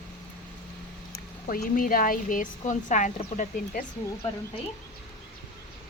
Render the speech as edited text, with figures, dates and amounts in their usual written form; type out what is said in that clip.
పొయ్యి మీద ఇవి వేసుకొని సాయంత్రం పూట తింటే సూపర్ ఉంటాయి.